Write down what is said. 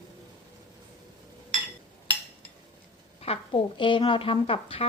ผักปลูกเองเราทำกับข้าว